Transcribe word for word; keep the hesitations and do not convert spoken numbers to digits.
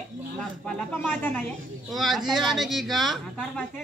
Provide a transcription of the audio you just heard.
लपा लपा माता ना ये। ओ आजी आने की का? करवाते।